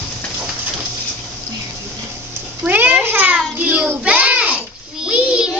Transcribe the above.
Where have you been? We